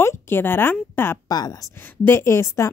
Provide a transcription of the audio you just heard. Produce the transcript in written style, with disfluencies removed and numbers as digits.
Hoy quedarán tapadas de esta